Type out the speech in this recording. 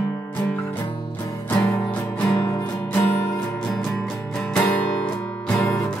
(no speech)